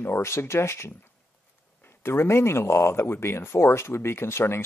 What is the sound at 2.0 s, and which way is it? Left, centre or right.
Speech, left.